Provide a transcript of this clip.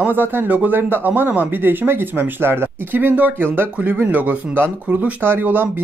Ama zaten logolarında aman aman bir değişime gitmemişlerdi. 2004 yılında kulübün logosundan kuruluş tarihi olan